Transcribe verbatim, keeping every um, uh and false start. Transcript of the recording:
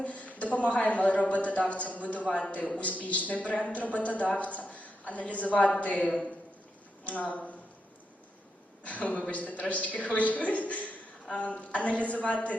Допомагаємо роботодавцям будувати успішний бренд роботодавця, аналізувати, вибачте, трошечки хвилююсь, аналізувати.